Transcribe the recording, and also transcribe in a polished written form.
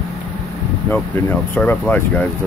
Nope, didn't help. Sorry about the lights, you guys.